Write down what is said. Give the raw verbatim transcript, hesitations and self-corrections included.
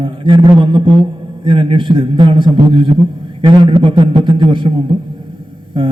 ഞാനിവിടെ വന്നപ്പോൾ ഞാൻ അന്വേഷിച്ചത് എന്താണ് സംഭവം എന്ന് ചോദിച്ചപ്പോൾ ഏതാണ്ട് ഒരു പത്ത് അൻപത്തഞ്ച് വർഷം മുമ്പ്.